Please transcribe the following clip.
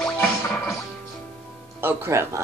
Oh crap,